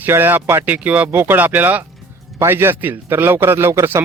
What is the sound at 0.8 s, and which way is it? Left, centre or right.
Speech, centre.